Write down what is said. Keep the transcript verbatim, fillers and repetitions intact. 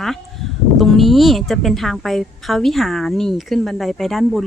ตรงนี้จะเป็นทางไปพระวิหารนี่ขึ้นบันไดไปด้านบน